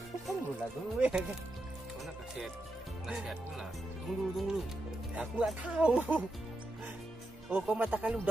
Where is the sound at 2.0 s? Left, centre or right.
Centre.